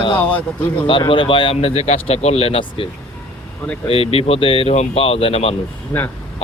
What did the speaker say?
তারপরে ভাই আপনি যে কাজটা করলেন আজকে, এই বিপদে এরকম পাওয়া যায় না মানুষ। না।